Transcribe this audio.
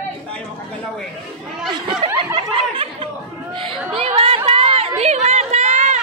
Hindi tayo makagalaw eh. Diwata! Diwata!